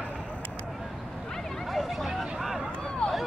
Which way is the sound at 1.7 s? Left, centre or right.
Centre.